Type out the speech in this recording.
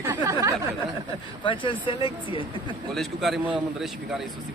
Parcă, da? Facem selecție. Colegi cu care mă mândresc și pe care îi susțin.